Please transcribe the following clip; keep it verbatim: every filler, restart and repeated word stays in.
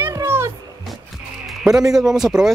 Bueno amigos, vamos a probar.